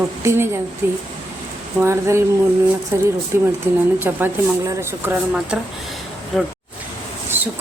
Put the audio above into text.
ರೊಟ್ಟಿನೇ ಜಾಸ್ತಿ. ವಾರದಲ್ಲಿ 3-4 ಸರಿ ರೊಟ್ಟಿ ಮಾಡ್ತೀನಿ ನಾನು. ಚಪಾತಿ ಮಂಗಳವಾರ, ಶುಕ್ರವಾರ ಮಾತ್ರ ರೊಟ್ಟಿ.